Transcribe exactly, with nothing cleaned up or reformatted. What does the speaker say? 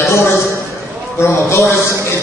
Promotores.